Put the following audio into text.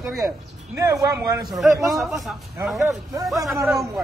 Terikɛ, ne ye 20 000 de sɔrɔ. Basa basa. A kɛra di? Ne ta fana 20 000.